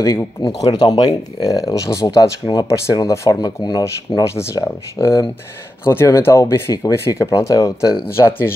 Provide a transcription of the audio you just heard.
Digo que não correram tão bem, os resultados que não apareceram da forma como nós desejávamos. Relativamente ao Benfica, o Benfica, pronto, já atingiu.